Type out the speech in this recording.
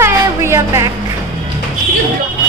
We are back.